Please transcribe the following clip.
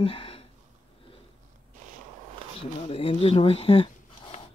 There's another engine right here.